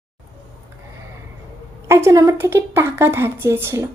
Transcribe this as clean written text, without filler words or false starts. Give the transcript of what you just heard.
একজন আমার থেকে টাকা ধার চেয়েছিল।